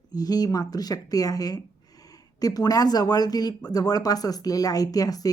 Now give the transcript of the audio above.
ही मातृशक्ती आहे. ती पुण्याजवळील जवळपास असलेल्या ऐतिहासिक.